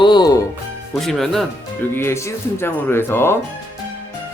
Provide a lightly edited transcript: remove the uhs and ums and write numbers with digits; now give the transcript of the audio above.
보시면은 여기에 시스템장으로 해서.